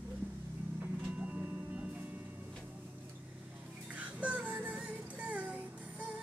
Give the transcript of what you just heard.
変わらないでいて。